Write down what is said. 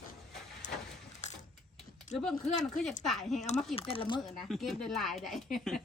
หรือเบิ่งเคลื่อนคืออยากตายแหงเอามากินแต่ละมื้อนะเก็บได้หลายได้